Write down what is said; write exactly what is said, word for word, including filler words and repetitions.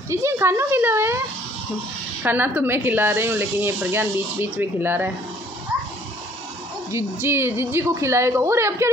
जीजी खाना खिलाओ है। खाना तो मैं खिला रही हूँ, लेकिन ये प्रज्ञान बीच बीच में खिला रहा है। जीजी जीजी को खिलाएगा। और अब क्या।